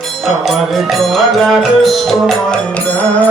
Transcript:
আমার করার সময়।